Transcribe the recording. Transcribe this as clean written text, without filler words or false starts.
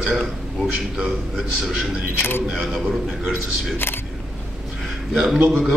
Хотя, в общем-то, это совершенно не черный, а наоборот, мне кажется, светлый фильм. Я много